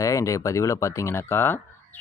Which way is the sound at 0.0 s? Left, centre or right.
Left.